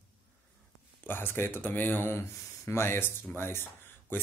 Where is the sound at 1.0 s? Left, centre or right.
Left.